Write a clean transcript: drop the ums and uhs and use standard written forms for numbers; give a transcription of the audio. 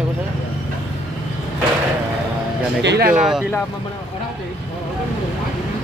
Giờ này cũng chưa. Chị là mình ở đâu chị?